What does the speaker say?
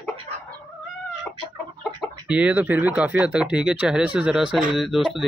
ये तो फिर भी काफ़ी हद तक ठीक है, चेहरे से ज़रा सा दोस्तों।